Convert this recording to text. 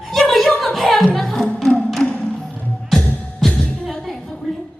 อย่ามายุ่งกับแพลวอีกนะคะ ก็แล้วแต่ค่ะคุณเล็ก